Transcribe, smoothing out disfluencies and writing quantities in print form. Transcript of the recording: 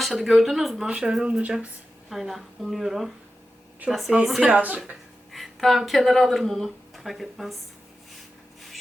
Başladı, gördünüz mü? Şöyle olacaksın. Aynen, unluyorum. Biraz Çok değil, fazla. Birazcık. Tamam, kenara alırım onu. Fark etmez.